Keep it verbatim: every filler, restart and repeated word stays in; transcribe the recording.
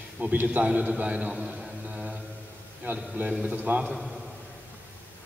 Mobiele tuinen erbij dan. En uh, ja, de problemen met het water.